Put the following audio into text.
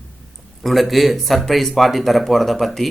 உனக்கு surprise party தர போகிறத பற்றி.